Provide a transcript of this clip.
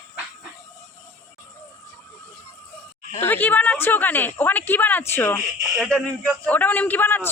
তুমি কি বানাচ্ছ ওখানে? ওখানে কি বানাচ্ছ? এটা নিমকি হচ্ছে। ওটাও নিমকি বানাচ্ছ?